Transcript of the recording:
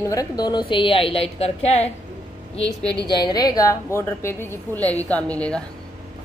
Work दोनों से ये हाईलाइट कर रखा है। ये इस पे डिजाइन रहेगा, बॉर्डर पे भी जी फुल हैवी काम मिलेगा।